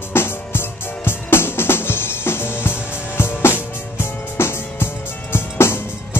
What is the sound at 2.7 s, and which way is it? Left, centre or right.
Music, centre.